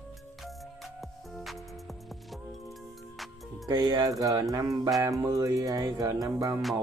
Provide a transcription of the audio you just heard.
Cây G530 hay G531.